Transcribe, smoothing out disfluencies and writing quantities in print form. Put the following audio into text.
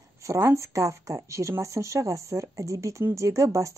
Франц Кафка 20-шы ғасыр әдебиетіндегі басты.